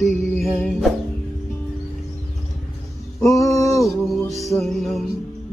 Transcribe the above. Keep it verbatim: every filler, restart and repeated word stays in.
है। ओ सनम।